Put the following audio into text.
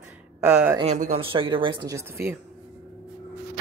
And we're going to show you the rest in just a few.